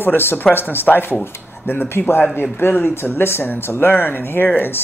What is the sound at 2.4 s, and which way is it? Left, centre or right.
Speech, left.